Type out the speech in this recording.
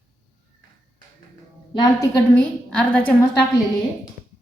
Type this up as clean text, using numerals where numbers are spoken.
लाल तिखट मी अर्धा चम्मच टाकलेली आहे.